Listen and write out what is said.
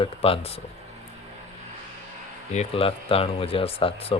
500, 1,93,700.